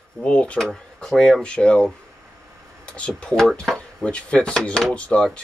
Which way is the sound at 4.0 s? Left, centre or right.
Centre.